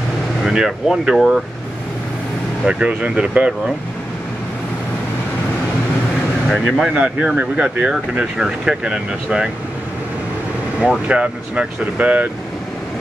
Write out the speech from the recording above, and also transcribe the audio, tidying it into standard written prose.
And then you have one door that goes into the bedroom. And you might not hear me, we got the air conditioners kicking in this thing. More cabinets next to the bed.